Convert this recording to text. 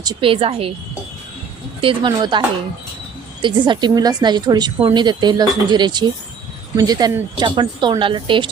Page आहे तेच बनवत आहे. त्याच्यासाठी मी लसणाची थोडीशी फोडणी देते, लसूण जिरेची, म्हणजे त्यांच्या पण तोंडाला टेस्ट.